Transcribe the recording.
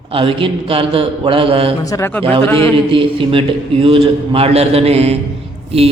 ಆವಾಗಿನ ಕಾಲದ ಒಳಗ ಯಾವುದೇ ರೀತಿ ಸಿಮೆಂಟ್ ಯೂಸ್ ಮಾಡ್ಲಾರ್ದನೆ. ಈ.